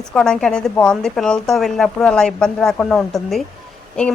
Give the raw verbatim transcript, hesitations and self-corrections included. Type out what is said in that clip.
తీసుకోవడానికి అనేది బాగుంది. పిల్లలతో వెళ్ళినప్పుడు అలా ఇబ్బంది లేకుండా ఉంటుంది. ఇంక.